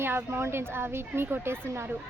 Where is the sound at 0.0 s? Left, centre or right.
Right.